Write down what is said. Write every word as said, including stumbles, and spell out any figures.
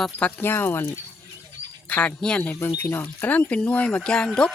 ฝักยาวอัน ข้างเฮียนให้เบิ่งพี่น้องกำลังเป็นหน่วยหมากย่างดก